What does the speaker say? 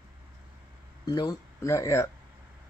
Nope, not yet.